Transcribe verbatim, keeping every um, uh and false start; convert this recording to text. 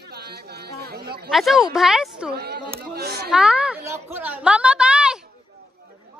असं उभा आहेस तू. हा मामा, बाय.